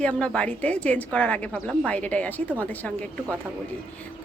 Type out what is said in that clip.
আমরা বাড়িতে চেঞ্জ করার আগে ভাবলাম বাইরেটাই আসি, তোমাদের সঙ্গে একটু কথা বলি।